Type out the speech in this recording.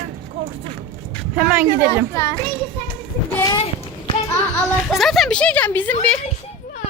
Korkuturum. Hemen gidelim. Zaten bir şey diyeceğim, bizim bir